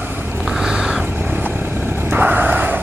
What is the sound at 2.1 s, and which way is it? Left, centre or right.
Vehicle, right.